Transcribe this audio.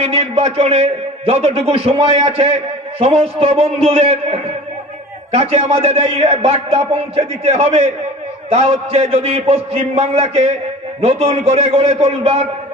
নির্বাচনে যতটুকু সময় আছে সমস্ত বন্ধুদের কাছে আমাদের এই বার্তা পৌঁছে দিতে হবে। তা হচ্ছে, যদি পশ্চিম বাংলাকে নতুন করে গড়ে তোলবার।